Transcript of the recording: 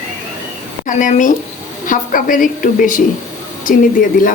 এখানে আমি হাফ কাপের একটু বেশি চিনি দিয়ে দিলাম।